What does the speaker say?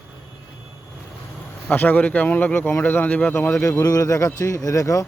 আশা করি কেমন লাগলো কমেন্টে জানিয়ে দিবা। তোমাদেরকে ঘুরে ঘুরে দেখাচ্ছি। এ দেখো।